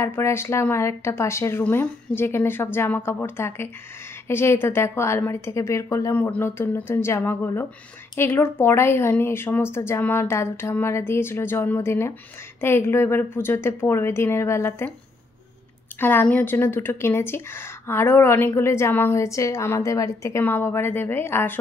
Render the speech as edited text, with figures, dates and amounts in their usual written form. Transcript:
তারপরে আসলাম আর একটা পাশের রুমে, যেখানে সব জামা কাপড় থাকে। এসে এই তো দেখো আলমারি থেকে বের করলাম ওর নতুন নতুন জামাগুলো। এগুলোর পরাই হয়নি, এই সমস্ত জামা দাদু ঠাম্মারা দিয়েছিল জন্মদিনে, তাই এগুলো এবারে পুজোতে পরবে দিনের বেলাতে। আর আমি ওর জন্য দুটো কিনেছি, আরও ওর অনেকগুলো জামা হয়েছে, আমাদের বাড়ির থেকে মা বাবারা দেবে আর।